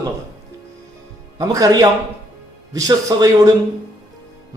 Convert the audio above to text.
നമുക്കറിയാം, വിശ്വസ്തയോടും.